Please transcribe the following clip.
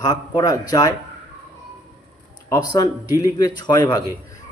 ভাগ করা যায়? অপশান ডি লিখবে 6 ভাগে।